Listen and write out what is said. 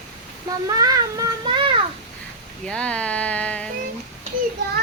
Mama, Mama. Yan.